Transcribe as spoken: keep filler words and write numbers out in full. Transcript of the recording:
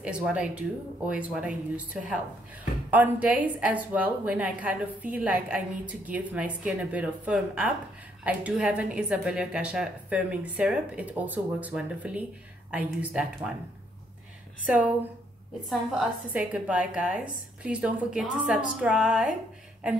Is what I do, or is what I use to help. On days as well when I kind of feel like I need to give my skin a bit of firm up, I do have an Isabella Gasha firming syrup. It also works wonderfully. I use that one. So it's time for us to say goodbye, guys. Please don't forget to subscribe and